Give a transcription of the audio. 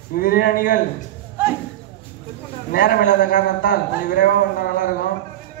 இவ்விரு அணிகள் நேரம் இல்லாத காரணத்தால் கொஞ்சம் விரைவாக வந்தால் நல்லா இருக்கும்.